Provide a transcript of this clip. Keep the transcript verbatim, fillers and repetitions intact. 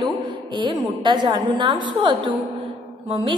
એ મોટા ઝાડનું નામ શું હતું? મમ્મી.